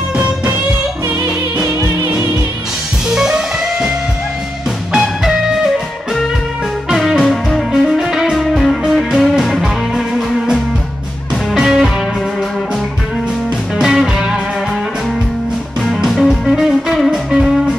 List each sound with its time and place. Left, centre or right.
3.2 s music: centre
5.0 s music: centre
7.0 s music: centre
13.7 s music: centre
15.9 s music: centre